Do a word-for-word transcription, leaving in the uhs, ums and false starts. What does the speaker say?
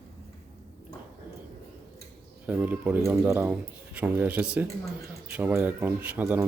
Family পরিজন যারা সঙ্গে এসেছে সবাই এখন সাজানো।